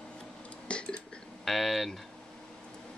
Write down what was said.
And.